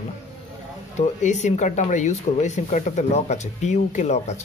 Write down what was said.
তো এই সিম কার্ডটা আমরা ইউজ করবো। এই সিম কার্ডটাতে লক আছে, পিইউকে লক আছে।